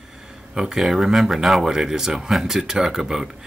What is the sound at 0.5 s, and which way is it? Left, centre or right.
Speech, centre.